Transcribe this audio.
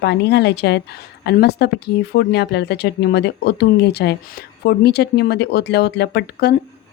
पाणी घालायचे आहेत आणि मस्तपैकी ही फोडणी आपल्याला त्या चटणीमध्ये ओतून घ्यायची आहे. फोडणी चटणीमध्ये ओतल्या ओतल्या पटकन.